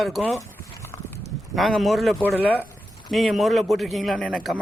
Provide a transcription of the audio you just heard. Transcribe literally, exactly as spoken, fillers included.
இருக்கும். நாங்கள் மோரில் போடலை, நீங்கள் மோரில் போட்டிருக்கீங்களான்னு எனக்கு கமெண்ட்.